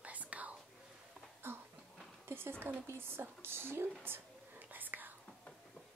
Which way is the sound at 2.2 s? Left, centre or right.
Right.